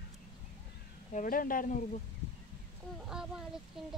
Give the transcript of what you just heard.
എവിടെ ഉണ്ടായിരുന്നു ഉറുമ്പ്? ആ മരത്തിന്റെ.